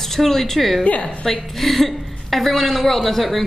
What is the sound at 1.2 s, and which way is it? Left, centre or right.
A woman's voice, centre.